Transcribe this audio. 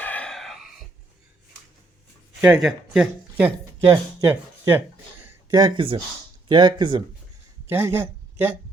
Gel gel gel gel gel gel gel. Gel kızım. Gel kızım. Gel gel gel.